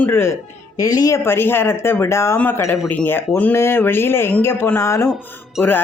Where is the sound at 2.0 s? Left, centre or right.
Left.